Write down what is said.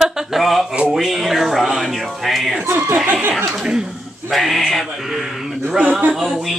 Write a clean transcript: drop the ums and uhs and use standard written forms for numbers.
Draw a wiener on your pants. Bam, bam, draw a wiener.